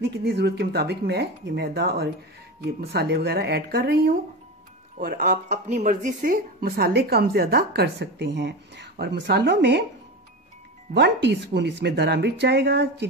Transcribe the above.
कितनी ज़रूरत के मुताबिक मैं ये मैदा और ये मसाले वगैरह ऐड कर रही हूँ और आप अपनी मर्ज़ी से मसाले कम ज़्यादा कर सकते हैं। और मसालों में 1 टीस्पून इसमें दरा मिर्च आएगा,